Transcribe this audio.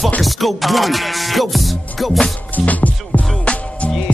Fucking scope one. Ghost, ghost. 2, 2, yeah.